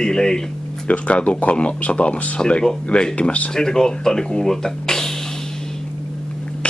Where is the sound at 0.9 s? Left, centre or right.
Left; by 5.1 s centre.